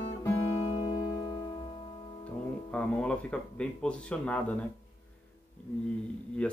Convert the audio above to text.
Então a mão ela fica bem posicionada, né? E